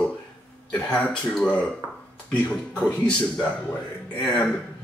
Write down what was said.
It had to be cohesive that way. And